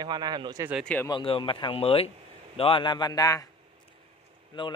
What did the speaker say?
Hoa Lan Hà Nội sẽ giới thiệu mọi người mặt hàng mới, đó là lan Vanda. Lâu.